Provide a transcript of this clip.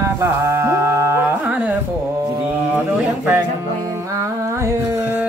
lả ải ꞌnớ phủ đuổi ꞌhiếng pheng ải ơi.